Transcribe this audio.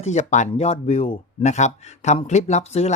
ที่จะปั่นยอดวิวนะครับทำคลิปรับซื้อ